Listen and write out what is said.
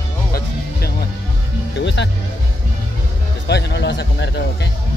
¿Te gusta? Despacio, no lo vas a comer todo, ¿ok?